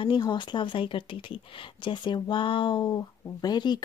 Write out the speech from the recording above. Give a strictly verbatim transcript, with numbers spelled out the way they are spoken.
हौसला अफजाई करती थी, जैसे वाओ, वेरी।